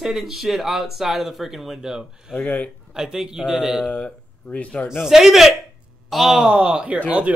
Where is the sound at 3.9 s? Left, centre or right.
Left.